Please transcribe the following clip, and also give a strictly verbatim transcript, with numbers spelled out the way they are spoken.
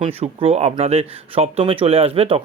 শুক্র আপনাদের সপ্তমে চলে আসবে তখন।